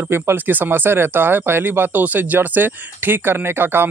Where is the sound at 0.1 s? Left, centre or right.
Right.